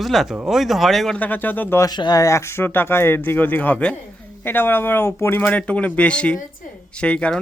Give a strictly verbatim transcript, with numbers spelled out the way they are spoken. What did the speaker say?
বুঝলা তো? ওই ধরে করে দেখাচ্ছে হয়তো দশ একশো টাকা এদিক ওদিক হবে। এটা আবার আবার পরিমাণ একটুখানি বেশি, সেই কারণে।